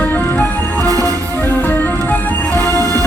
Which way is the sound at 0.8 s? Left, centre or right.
Right.